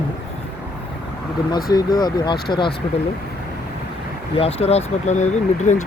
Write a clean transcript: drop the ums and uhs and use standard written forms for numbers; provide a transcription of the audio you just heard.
ఇది మసీదు, అది ఆస్టర్ హాస్పిటల్. ఈ ఆస్టర్ హాస్పిటల్ అనేది మిడ్ రేంజ్.